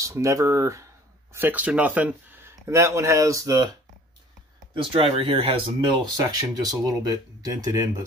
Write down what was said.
Never fixed or nothing. And that one has this driver here has the middle section just a little bit dented in, but